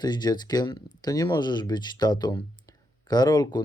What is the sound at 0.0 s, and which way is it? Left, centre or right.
Speech, centre.